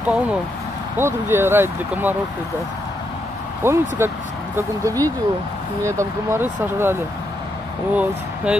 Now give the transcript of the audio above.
Полно. Вот где рай для комаров, ребят. Помните, как в каком-то видео меня там комары сожрали? Вот. А